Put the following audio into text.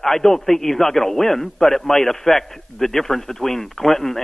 I don't think he's not going to win, but it might affect the difference between Clinton.